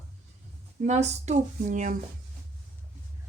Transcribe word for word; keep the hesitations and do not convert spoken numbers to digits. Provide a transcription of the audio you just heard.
Наступні.